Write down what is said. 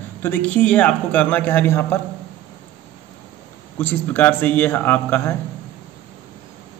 तो देखिए ये आपको करना क्या है, यहाँ पर कुछ इस प्रकार से ये आपका है।